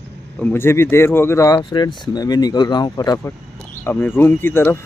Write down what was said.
तो मुझे भी देर हो रहा है फ्रेंड्स, मैं भी निकल रहा हूँ फटाफट अपने रूम की तरफ।